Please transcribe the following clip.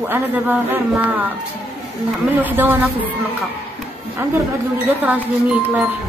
وأنا دابا غير ما من الوحدة وأنا في الزنقة، عندي ربعه الوليدات، راجلي ميت الله يرحمه.